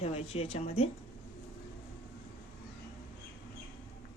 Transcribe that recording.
ठेवायची याच्यामध्ये.